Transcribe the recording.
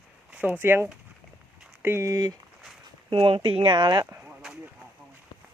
ส่งเสียง ตี งวงตีงาแล้ว เพราะว่าเราเรียกหาเขาไง